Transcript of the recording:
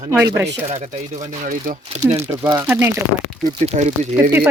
Oil brush. ಆಗುತ್ತೆ. ಇದು ಬಂದು ನೋಡಿ, ಇದು 18 ರೂಪಾಯಿ. 18 ರೂಪಾಯಿ. 55 rupees. 55.